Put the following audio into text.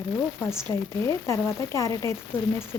First అయితే. తర్వాత carrot అయితే తురిమేస్తున్నారు.